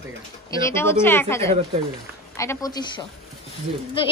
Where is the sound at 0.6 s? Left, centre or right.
Centre.